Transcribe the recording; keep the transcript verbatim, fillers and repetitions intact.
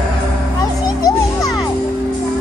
How is he doing that?